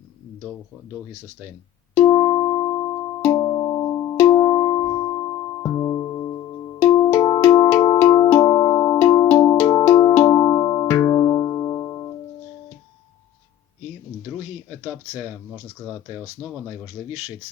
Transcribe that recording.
Довгий сустейн. І другий етап — це, можна сказати, основа, найважливіший.